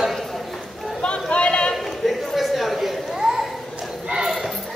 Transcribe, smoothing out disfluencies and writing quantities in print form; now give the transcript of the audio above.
Come on, Tyler. Take the wrist out again.